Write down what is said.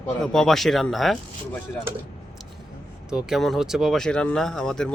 প্রবাসী রান্না, হ্যাঁ। প্রবাসী রান্না। তো কেমন হচ্ছে প্রবাসী রান্না আমাদের?